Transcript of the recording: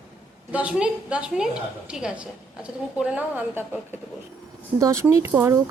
10 minute, 10 minute ঠিক আছে। আচ্ছা তুমি করে নাও, আমি তারপর খেতে বসবো। 10 মিনিট পর ও।